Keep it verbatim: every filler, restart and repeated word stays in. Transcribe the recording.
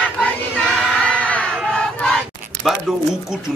Bado huku.